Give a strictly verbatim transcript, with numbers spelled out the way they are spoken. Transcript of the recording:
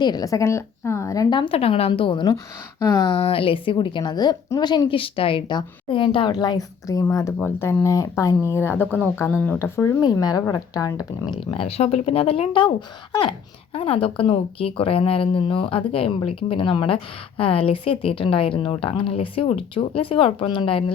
Second ആ രണ്ടാമത്തെ വട്ടം അങ്ങോട്ടാണെന്ന് തോന്നുന്നു ലസ്സി കുടിക്കണത്. പക്ഷേ എനിക്കിഷ്ടമായിട്ടാ. അത് കഴിഞ്ഞിട്ട് അവിടെയുള്ള ഐസ്ക്രീം, അതുപോലെ തന്നെ പനീർ, അതൊക്കെ നോക്കാൻ നിന്നു കേട്ടോ. ഫുൾ മിൽമേറ പ്രൊഡക്റ്റാണ് കേട്ടോ. പിന്നെ മിൽമേറ ഷോപ്പിൽ പിന്നെ അതെല്ലാം ഉണ്ടാവും. അങ്ങനെ അങ്ങനെ അതൊക്കെ നോക്കി കുറേ നേരം നിന്നു. അത് കഴിയുമ്പോഴേക്കും പിന്നെ നമ്മുടെ ലസ്സി എത്തിയിട്ടുണ്ടായിരുന്നു കേട്ടോ. അങ്ങനെ ലസ്സി കുടിച്ചു. ലസ്സി കുഴപ്പമൊന്നും ഉണ്ടായിരുന്നില്ല.